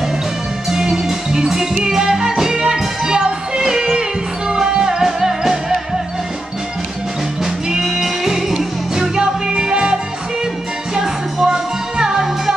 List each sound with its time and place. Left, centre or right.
0.7 s music: centre
7.7 s music: centre
11.0 s music: centre